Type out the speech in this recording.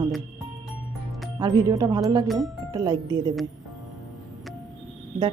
হবে। আর ভিডিওটা ভালো লাগলে একটা লাইক দিয়ে দেবে।